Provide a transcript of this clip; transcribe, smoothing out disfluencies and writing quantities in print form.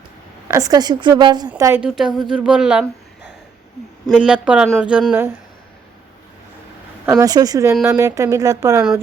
আজকে শুক্রবার, তাই দুটা হুজুর বললাম মিল্লাত পড়ানোর জন্য। আমার শ্বশুরের নামে একটা মিল্লাত পড়ানোর।